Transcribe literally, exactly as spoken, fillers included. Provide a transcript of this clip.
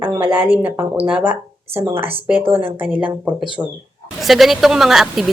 Ang malalim na pang-unawa sa mga aspeto ng kanilang propesyon. Sa ganitong mga aktibidad,